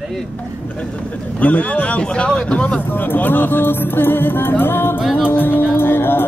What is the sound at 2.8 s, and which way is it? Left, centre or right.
Speech, left.